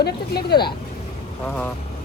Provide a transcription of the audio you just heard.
ఎత్తట్లేదు కదా. ఆహా.